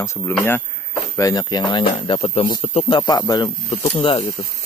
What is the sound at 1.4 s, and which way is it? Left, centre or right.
Speech, left.